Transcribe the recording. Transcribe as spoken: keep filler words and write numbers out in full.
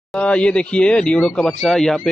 ये देखिए ड्यूरोक का बच्चा यहाँ पे।